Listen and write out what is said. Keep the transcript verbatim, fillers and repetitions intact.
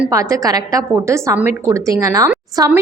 பார்த்து கரெக்டாக போட்டு சப்மிட் கொடுத்தீங்கன்னா சப்மிட்.